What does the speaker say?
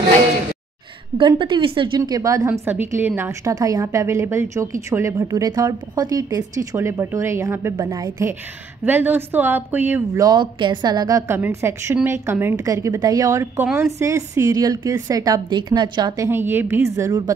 Ganpati विसर्जन के बाद हम सभी के लिए नाश्ता था यहाँ पे अवेलेबल, जो कि छोले भटूरे था और बहुत ही टेस्टी छोले भटूरे यहाँ पे बनाए थे। वेल दोस्तों, आपको ये व्लॉग कैसा लगा कमेंट सेक्शन में कमेंट करके बताइए और कौन से सीरियल के सेट आप देखना चाहते हैं ये भी ज़रूर।